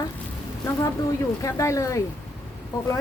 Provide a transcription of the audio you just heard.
น้องท็อปดูอยู่แคปได้เลย